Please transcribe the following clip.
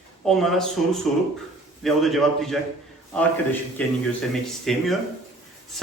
Onlara soru sorup ve o da cevaplayacak. Arkadaşım kendini göstermek istemiyor.